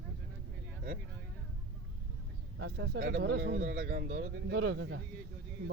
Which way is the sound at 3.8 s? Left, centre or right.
Right.